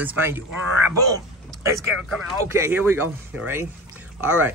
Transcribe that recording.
Let's find you. Boom. Let's get it. Come on. Okay, here we go. You ready? All right.